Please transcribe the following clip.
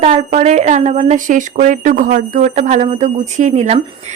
তারপরে রান্নাবান্না শেষ করে একটু ঘর দুয়ারটা ভালো মতো গুছিয়ে নিলাম।